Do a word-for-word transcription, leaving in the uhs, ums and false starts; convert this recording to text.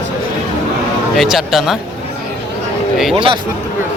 এই চারটা না? এই চার-